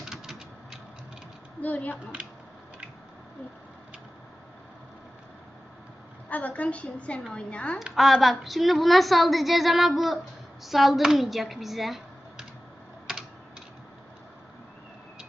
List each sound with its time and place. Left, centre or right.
0.0 s a sound: centre
1.6 s a woman's voice: left
6.2 s a woman's voice: left
7.9 s a woman's voice: centre